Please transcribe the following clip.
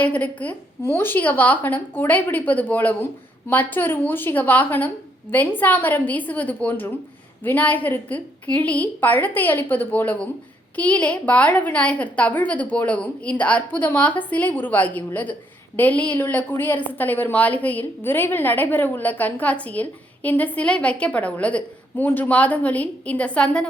விநாயகருக்கு மூஷிக வாகனம் குடைபிடிப்பது போலவும், மற்றொரு மூஷிக வாகனம் வெண்சாமரம் வீசுவது போன்றும், விநாயகருக்கு கிளி பழத்தை அளிப்பது போலவும், கீழே பால விநாயகர் தவிழ்வது போலவும் இந்த அற்புதமாக சிலை உருவாகியுள்ளது. டெல்லியில் உள்ள குடியரசுத் தலைவர் மாளிகையில் விரைவில் நடைபெறவுள்ள கண்காட்சியில் இந்த சிலை வைக்கப்பட உள்ளது. 3 மாதங்களில் இந்த சந்தன.